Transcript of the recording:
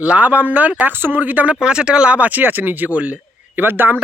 লাভ আপনার 100 মুরগিতে আপনার 5,000 টাকা লাভ আছেই আছে নিজে করলে। এবার দামটা।